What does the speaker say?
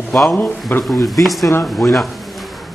Буквално братоубийствена война.